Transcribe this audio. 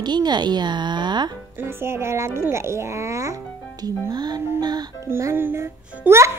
Lagi nggak ya? Masih ada lagi nggak ya? Di mana? Di mana? Wah.